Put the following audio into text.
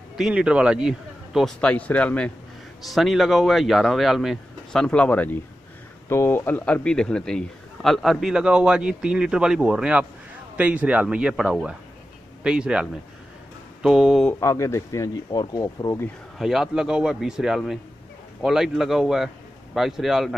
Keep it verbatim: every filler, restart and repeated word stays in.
तीन लीटर वाला जी तो सताईस रियाल में। सनी लगा हुआ है ग्यारह रियाल में, सनफ्लावर है जी। तो अल अरबी देख लेते हैं जी, अल अरबी लगा हुआ जी तीन लीटर वाली बोल रहे हैं आप, तेईस रियाल में ये पड़ा हुआ है, तेईस रियाल में। तो आगे देखते हैं जी और को ऑफर होगी। हयात लगा हुआ है बीस रियाल में, ओलाइट लगा हुआ है बाईस रियाल।